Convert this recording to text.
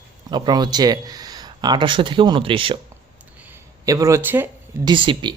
আপনার হচ্ছে 2800 থেকে 2900। এরপর হচ্ছে ডিসিপি।